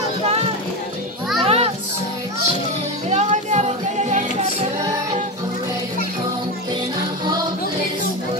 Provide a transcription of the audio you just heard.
Searching for an answer, a ray of hope in a hopeless.